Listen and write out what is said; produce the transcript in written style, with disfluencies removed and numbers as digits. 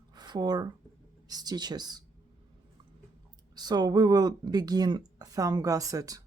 4 stitches. So we will begin thumb gusset.